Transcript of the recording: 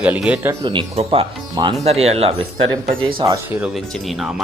కలిగేటట్లు నీ కృప మా అందరి ఎడల విస్తరింపజేసి ఆశీర్వదించి నీ నామా.